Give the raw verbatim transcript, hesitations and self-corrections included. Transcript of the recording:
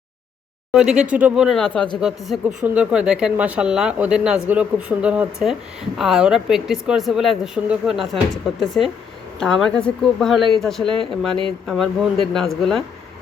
ওইদিকে ছোটো বোনের নাচানাচি করতেছে খুব সুন্দর করে, দেখেন মাশাল্লাহ ওদের নাচগুলো খুব সুন্দর হচ্ছে। আর ওরা প্র্যাকটিস করেছে বলে এত সুন্দর করে নাচানাচি করতেছে। তা আমার কাছে খুব ভালো লেগেছে আসলে মানে আমার বোনদের নাচগুলা।